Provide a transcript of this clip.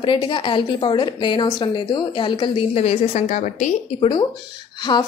సపరేట్గా యాలకుల పౌడర్ వేయనవసరం లేదు, యాలకులు దీంట్లో వేసేసాం కాబట్టి. ఇప్పుడు హాఫ్